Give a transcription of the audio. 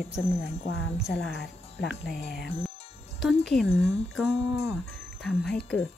เสมือนความฉลาดหลักแหลม ต้นเข็มก็ทำให้เกิด